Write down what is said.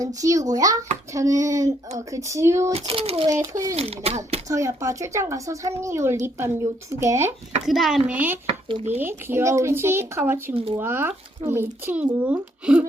지우고요. 저는 그 지우 친구의 소윤입니다. 저희 아빠 출장 가서 산리오 립밤 요 두 개. 그 다음에 여기 귀여운 핸드크림 치이카와 친구와 이 친구.